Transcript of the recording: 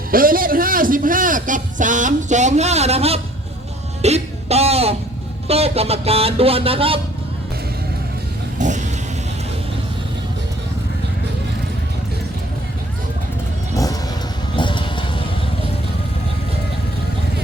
เบอร์รถ55 กับ 325 นะครับ ติดต่อโต๊ะกรรมการด่วนนะครับ